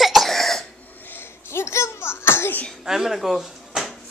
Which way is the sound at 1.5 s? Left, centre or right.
Left.